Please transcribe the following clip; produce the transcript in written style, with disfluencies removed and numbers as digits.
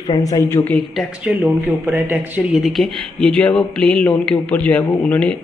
Front side जो कि एक टेक्सचर लोन के ऊपर है। टेक्सचर ये देखें, ये जो है वो प्लेन लोन के ऊपर जो है वो उन्होंने।